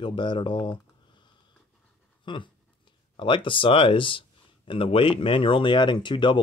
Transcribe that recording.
Feel bad at all. I like the size and the weight, man. You're only adding 2 double.